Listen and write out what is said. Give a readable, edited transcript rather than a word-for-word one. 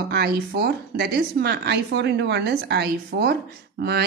I4, that is I4 into 1 is I4.